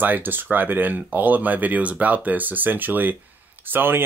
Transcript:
I describe it in all of my videos about this, essentially, Sony